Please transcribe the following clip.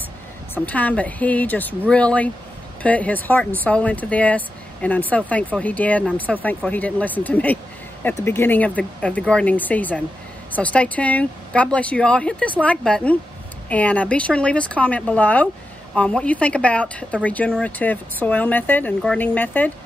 Some time, but he just really put his heart and soul into this, and I'm so thankful he did, and I'm so thankful he didn't listen to me at the beginning of the gardening season. So stay tuned. God bless you all. Hit this like button, and be sure and leave us a comment below on what you think about the regenerative soil method and gardening method.